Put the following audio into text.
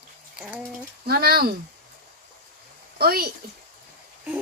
Ngon không? Ôi.